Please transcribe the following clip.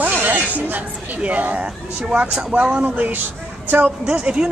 Well, right? She loves people. Yeah, she walks well on a leash. So this, if you